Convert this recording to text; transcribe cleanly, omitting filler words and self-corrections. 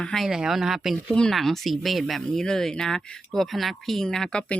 ให้แล้วนะคะ เป็นหุ้มหนังสีเบจแบบนี้เลยนะ ตัวพนักพิงนะคะก็เป็น